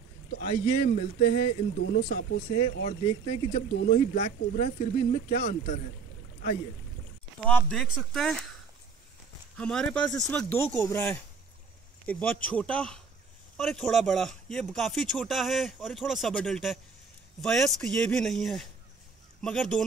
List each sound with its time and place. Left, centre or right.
0.3 s speech: left
7.4 s speech: centre
9.6 s speech: centre